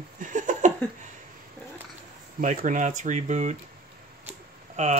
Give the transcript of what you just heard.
Micronauts reboot.